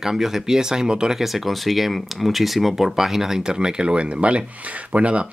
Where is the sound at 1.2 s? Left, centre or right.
Centre; by 5.3 s right.